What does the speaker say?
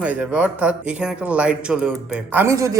হয়ে যাবে, অর্থাৎ এখানে একটা লাইট জ্বলে উঠবে। আমি যদি